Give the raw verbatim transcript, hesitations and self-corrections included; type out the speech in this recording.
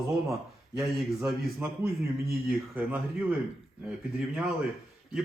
Зона. Я їх завіз на кузню, мені їх нагріли, е, підрівняли. І